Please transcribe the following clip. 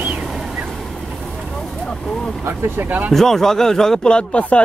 João, joga pro lado passar.